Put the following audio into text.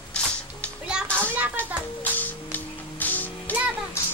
Wala pa, wala pa, Dante. Wala pa.